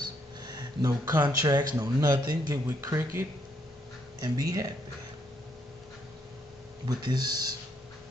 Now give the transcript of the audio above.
No contracts, no nothing. Get with Cricket and be happy with this.